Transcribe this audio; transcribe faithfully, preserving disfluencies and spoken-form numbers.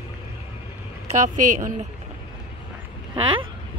Coffee on. Ha?